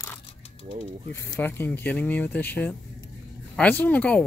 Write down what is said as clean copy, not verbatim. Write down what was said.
Whoa. You fucking kidding me with this shit? Why does this one look all